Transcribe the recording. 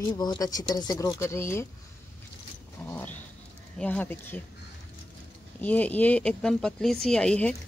भी बहुत अच्छी तरह से ग्रो कर रही है। और यहाँ देखिए ये एकदम पतली सी आई है।